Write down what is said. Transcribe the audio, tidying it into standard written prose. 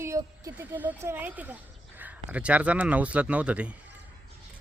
किती किलोचं माहिती का? अरे, चार जणांना उचलत नव्हतं ते.